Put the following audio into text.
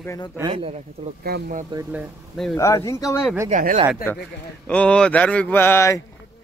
થોડોક કામમાં હતો એટલે નહીં. હા, ઝીંકાભાઈ ભેગા હેલા તો. ઓહો, ધાર્મિકભાઈ.